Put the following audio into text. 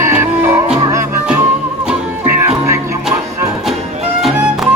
And I think to myself.